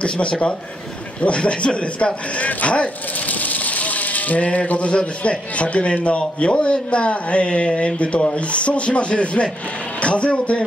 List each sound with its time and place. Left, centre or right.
0.0 s speech: left
3.3 s speech: left
9.9 s a sound: left